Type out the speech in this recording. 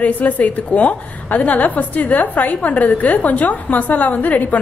ரைஸில் சேர்த்துக்குவோம். அதனால ஃபஸ்ட்டு இதை ஃப்ரை பண்ணுறதுக்கு கொஞ்சம் மசாலா வந்து ரெடி.